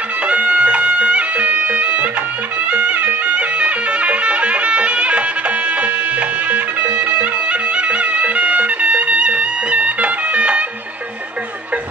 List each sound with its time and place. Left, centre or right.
0.3 s music: right